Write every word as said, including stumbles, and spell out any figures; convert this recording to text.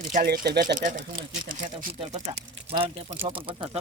ચાલીસ, એકતાલીસ, બેતાલીસ, તેતાલીસ, ચુમ્માલીસ, પિસ્તાલીસ, છેતાલીસ, સુડતાલીસ, પચાસ, બાવન, ત્રેપન, ચોપન, પચાસ.